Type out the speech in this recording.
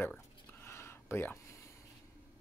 But yeah.